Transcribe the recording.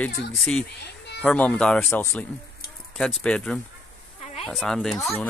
You can see her mum and dad are still sleeping. Kids' bedroom. That's Andy and Fiona.